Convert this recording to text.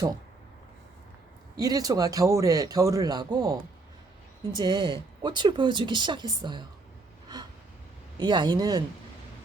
일일초가 겨울을 나고 이제 꽃을 보여주기 시작했어요. 이 아이는.